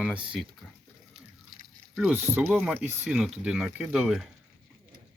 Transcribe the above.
У нас сітка. Плюс солома і сіно туди накидали.